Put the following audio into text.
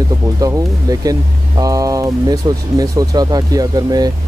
तो बोलता हूँ, लेकिन मैं सोच रहा था कि अगर मैं